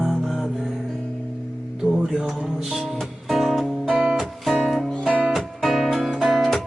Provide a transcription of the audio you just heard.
안에 또렷이.